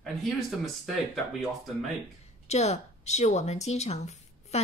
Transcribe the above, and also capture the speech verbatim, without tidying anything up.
And here is the mistake that we often make. 这是我们经常犯。